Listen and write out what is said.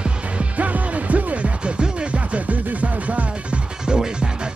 Come on and do it, got to do it, got to do this outside. Do it and